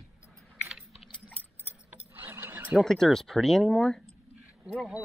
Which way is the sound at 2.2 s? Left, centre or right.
Right.